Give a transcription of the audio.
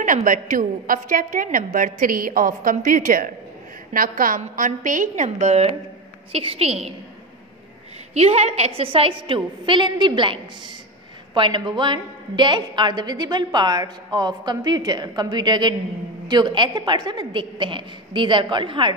Number 2 of chapter number 3 of computer. Now come on page number 16. You have exercise 2, fill in the blanks. Point number 1, dash are the visible parts of computer. Computer के जो ऐसे parts हमें दिखते हैं, these are called hard.